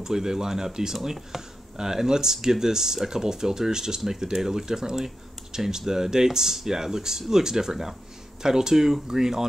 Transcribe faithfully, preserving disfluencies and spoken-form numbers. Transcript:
Hopefully they line up decently. Uh, and let's give this a couple filters just to make the data look differently. Change the dates. Yeah, it looks, it looks different now. Title two, green on.